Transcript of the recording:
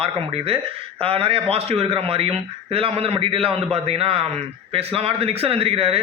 பார்க்க முடியுது. நிறைய பாசிட்டிவ் இருக்கிற மாதிரியும் இதெல்லாம் வந்து நம்ம டீட்டெயிலாக வந்து பார்த்தீங்கன்னா பேசலாம். அடுத்து நிக்சன் எந்திரிக்கிறாரு.